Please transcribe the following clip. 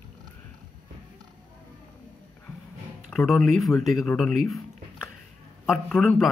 Croton leaf, we'll take a croton leaf. A croton plant.